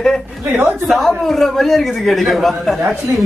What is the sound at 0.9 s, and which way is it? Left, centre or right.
Speech, centre.